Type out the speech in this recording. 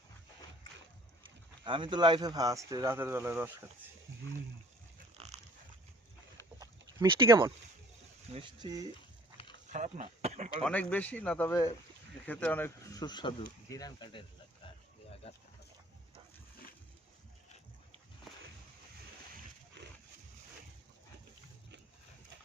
আমি তো লাইফে ফার্স্ট রাতের বেলায় রস খাচ্ছি। মিষ্টি কেমন? মিষ্টি খারাপ না, অনেক বেশি না, তবে খেতে অনেক সুস্বাদু। জিরান কাঠের গাছ।